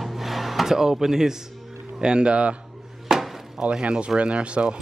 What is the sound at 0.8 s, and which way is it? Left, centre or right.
Speech, centre.